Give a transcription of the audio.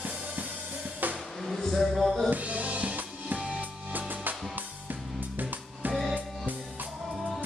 You deserve all the glory.